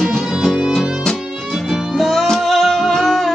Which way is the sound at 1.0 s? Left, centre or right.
Centre.